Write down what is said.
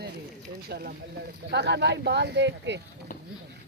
इंशाअल्लाह। फखर भाई बाल देख के।